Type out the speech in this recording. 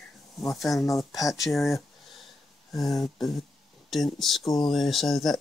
I found another patch area, a bit of a dent score there, so that